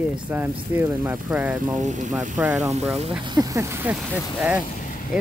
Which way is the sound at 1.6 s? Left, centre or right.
Right.